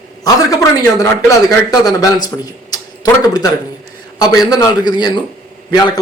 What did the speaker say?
அதற்கப்புறம் நீங்கள் அந்த நாட்களை அது கரெக்டாக தன்னை பேலன்ஸ் பண்ணிக்கும். தொடக்கம் இப்படி தான் இருக்குங்க. அப்போ எந்த நாள் இருக்குதுங்க? இன்னும் வியாழக்கிழமை.